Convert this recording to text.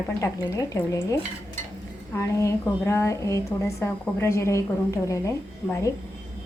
पण टाकलेली आहे, ठेवलेली आहे. आणि खोबरं हे थोडंसं खोबरं जिरंही करून ठेवलेलं आहे बारीक.